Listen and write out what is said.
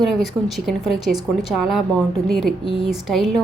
వేసుకొని chicken fry చేసుకోండి, చాలా బాగుంటుంది. ఈ స్టైల్లో.